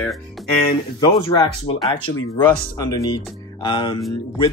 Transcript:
And those racks will actually rust underneath with